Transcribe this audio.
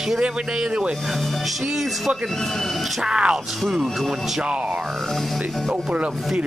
Shit every day anyway. She's fucking child's food from a jar. They open it up and feed her.